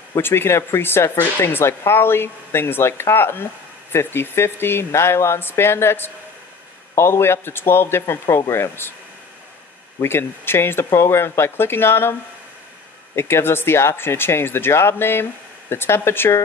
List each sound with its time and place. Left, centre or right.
0.1 s speech: left
9.9 s speech: left